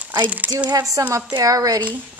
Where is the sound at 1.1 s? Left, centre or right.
Right.